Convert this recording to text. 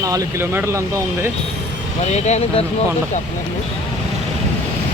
4 కిలోమీటర్లు అంతా ఉంది. మరి ఏ టైం దర్శనం కొండ. చెప్పలేము.